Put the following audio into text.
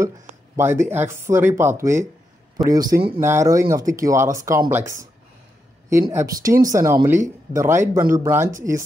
By the accessory pathway, producing narrowing of the QRS complex. In Ebstein's anomaly, the right bundle branch is